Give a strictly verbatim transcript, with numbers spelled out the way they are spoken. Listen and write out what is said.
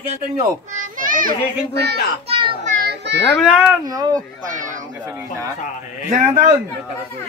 Si Antonio. Kasi fifty. Sinabi lang! No. Paano naman ang gasolina? Isang taon.